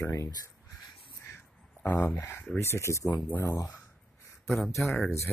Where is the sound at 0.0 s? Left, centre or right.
Left.